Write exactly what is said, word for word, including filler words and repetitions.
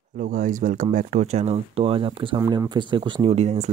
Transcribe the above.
Hello guys, welcome back to our channel. तो आज आपके सामने हम फिर से कुछ न्यू डिज़ाइंस।